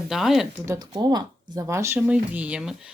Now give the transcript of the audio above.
Виглядає додатково за вашими віями.